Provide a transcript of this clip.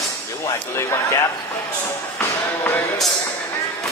Giữ ngoài cự ly quan tráp.